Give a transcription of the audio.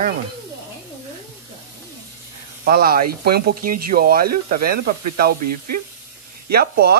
Olha lá, aí põe um pouquinho de óleo, tá vendo? Pra fritar o bife. E após.